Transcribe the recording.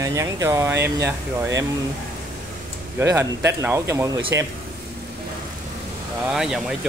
Nhắn cho em nha, rồi em gửi hình test nổ cho mọi người xem. Đó, dòng Echo.